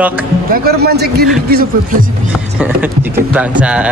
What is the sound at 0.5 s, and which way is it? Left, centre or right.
A man's voice, right.